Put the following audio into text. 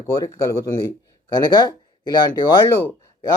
కోరిక కలుగుతుంది. కనుక ఇలాంటి వాళ్ళు.